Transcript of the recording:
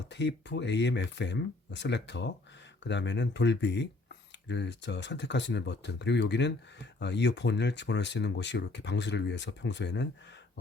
테이프 AM, FM selector, 그 다음에는 돌비를 선택할 수 있는 버튼, 그리고 여기는 이어폰을 집어넣을 수 있는 곳이 이렇게 방수를 위해서 평소에는